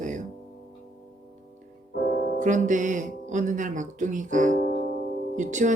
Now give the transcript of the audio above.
그런데 어느 날 막둥이가 유치원